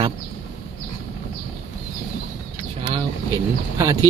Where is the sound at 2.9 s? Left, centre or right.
Centre.